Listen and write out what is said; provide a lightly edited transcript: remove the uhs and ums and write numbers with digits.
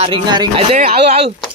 అయితే ఆగు ఆగు.